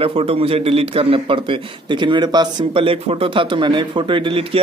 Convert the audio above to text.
Photo मुझे delete करने पड़ते, लेकिन मेरे पास सिंपल एक फ़ोटो था तो मैंने एक फ़ोटो ही डिलीट किया।